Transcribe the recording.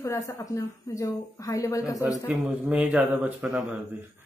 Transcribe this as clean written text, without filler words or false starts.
थोड़ा सा अपना जो हाई लेवल का सोच था। बल्कि मुझ में ही ज्यादा बचपना भर दी।